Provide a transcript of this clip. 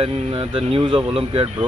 When the news of Olympiad broke,